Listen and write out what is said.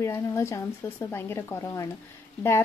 വീഴാനുള്ള chances ഭയങ്കര കുറവാണ്.